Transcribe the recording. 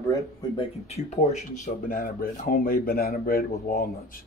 Bread. We're making two portions of banana bread, homemade banana bread with walnuts.